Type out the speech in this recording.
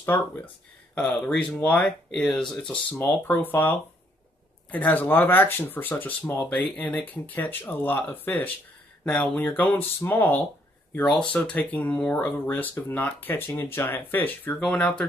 Start with. The reason why is it's a small profile. It has a lot of action for such a small bait, and it can catch a lot of fish. Now, when you're going small, you're also taking more of a risk of not catching a giant fish. If you're going out there